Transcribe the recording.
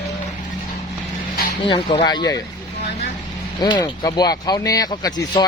นี่ยังก็ว่าเอี้ย เออ ก็บอกเขาแน่ เขาก็สิซอ